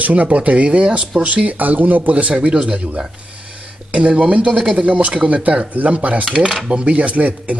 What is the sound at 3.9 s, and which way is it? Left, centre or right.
Speech, right.